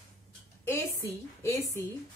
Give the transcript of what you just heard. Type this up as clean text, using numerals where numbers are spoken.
AC, AC.